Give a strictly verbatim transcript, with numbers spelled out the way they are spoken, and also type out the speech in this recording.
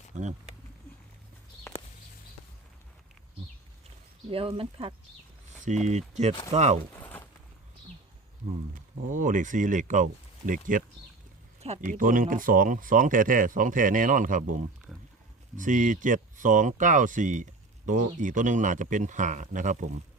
เอางั้น เดี๋ยวมันคัก สี่เจ็ดเก้าอืมโอ้เลขสี่เลขเก้าเลขเจ็ด ชัด อีกตัวหนึ่งเป็นสองสองแท้แท้สองแท้แน่นอนครับผมสี่เจ็ดสองเก้าสี่ตัวอีกตัวหนึ่งน่าจะเป็นหานะครับผม